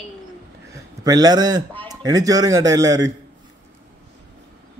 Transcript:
ഇപ്പൊ എല്ലാരും എണിച്ചു വരും കേട്ടോ എല്ലാരും.